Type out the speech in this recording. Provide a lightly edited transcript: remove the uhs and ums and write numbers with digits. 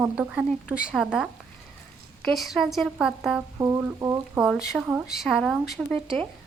মধ্যখানে একটু সাদা। কেশরাজের পাতা, ফুল ও ফলসহ সারা অংশ বেটে।